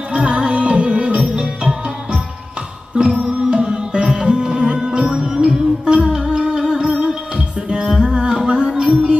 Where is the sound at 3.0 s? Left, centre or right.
Right.